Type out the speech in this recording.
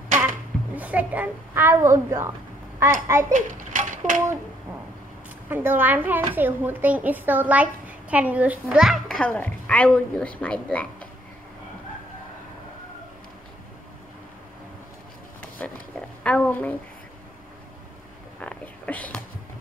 And second, I will draw. I think who the line pencil who think is so light can use black color. I will use my black. I will make eyes first.